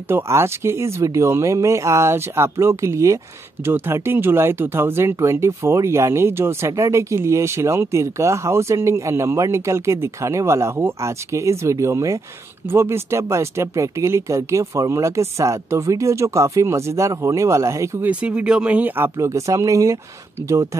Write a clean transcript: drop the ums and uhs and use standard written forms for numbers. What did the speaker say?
तो आज के इस वीडियो में मैं आज आप लोगों के लिए जो 13 जुलाई 2024 यानी जो सैटरडे के लिए शिलोंग तीर का house ending and number निकल के दिखाने वाला हूँ आज के इस वीडियो में, वो भी step by step practically करके फॉर्मूला के साथ। तो वीडियो जो काफ़ी मज़ेदार होने वाला है क्योंकि इसी वीडियो में ही आप लोगों के सामने ही जो।